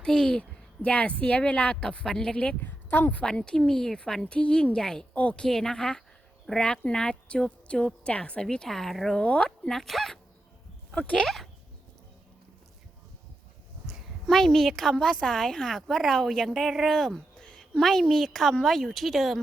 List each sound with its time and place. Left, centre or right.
0.0 s a woman's voice: centre
2.6 s speech: left
3.2 s a woman's voice: centre
5.1 s a woman's voice: left
5.4 s a woman's voice: centre
9.1 s a woman's voice: left
9.6 s speech: centre
13.8 s a sound: centre
14.9 s a woman's voice: centre
17.6 s a sound: centre
18.1 s speech: centre